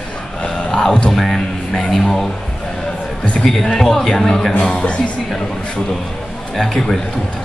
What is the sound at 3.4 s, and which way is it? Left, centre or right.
A man's voice, centre.